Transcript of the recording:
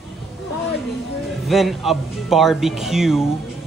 Than a barbecue.